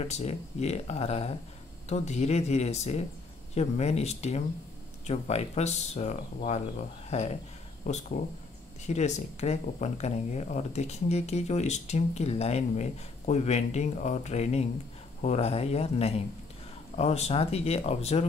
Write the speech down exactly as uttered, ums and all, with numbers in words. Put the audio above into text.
से ये आ रहा है। तो धीरे धीरे से ये मेन स्टीम जो बाईपास वाल्व है उसको धीरे से क्रैक ओपन करेंगे और देखेंगे कि जो स्टीम की लाइन में कोई वेंडिंग और ड्रेनिंग हो रहा है या नहीं। और साथ ही ये ऑब्जर्व।